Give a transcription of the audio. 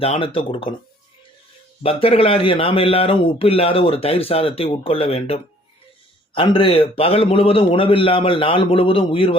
தானத்தை கொடுக்கணும். பக்தர்களாகிய நாம் எல்லாரும் உப்பில்லாத ஒரு தயிர் சாதத்தை உட்கொள்ள வேண்டும். அன்று பகல் முழுவதும் உணவில்லாமல் நாள் முழுவதும் உயிர்.